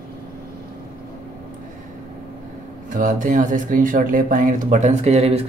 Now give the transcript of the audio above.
तो आप यहाँ से स्क्रीनशॉट ले पाएंगे, तो बटन्स के जरिए भी।